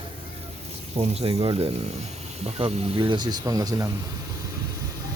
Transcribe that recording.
Bonsai Garden, Bacag, Villasis, Pangasinan.